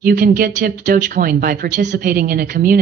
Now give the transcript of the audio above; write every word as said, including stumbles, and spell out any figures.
You can get tipped Dogecoin by participating in a community.